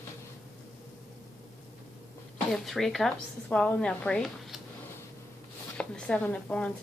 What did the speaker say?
You have Three of Cups as well in the upright. And the Seven of Wands.